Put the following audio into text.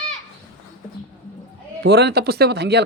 ಪೂರನೇ ತಪ್ಪಿಸ್ತೇವೆ ಮತ್ತು ಹಂಗೆ.